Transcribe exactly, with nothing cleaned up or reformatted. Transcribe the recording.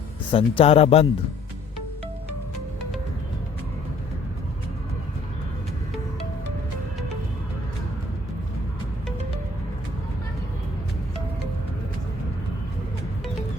ಸಂಚಾರ ಬಂದ್.